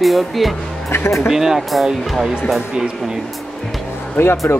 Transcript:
El pie, pues vienen acá y ahí está el pie disponible. Oiga, pero